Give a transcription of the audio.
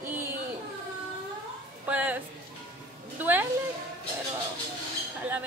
Y pues duele, pero a la vez.